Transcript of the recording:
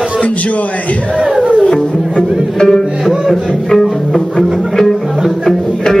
Enjoy.